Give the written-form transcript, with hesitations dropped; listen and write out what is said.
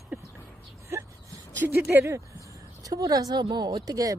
지지대를 초보라서 뭐 어떻게.